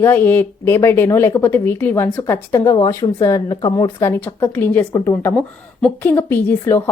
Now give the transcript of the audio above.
A day by డేనో లేకపోతే weekly once ఖచ్చితంగా washrooms, commodes కానీ చక్కగా క్లీన్ చేసుకుంటూ ఉంటాము. ముఖ్యంగా పీజీస్లో,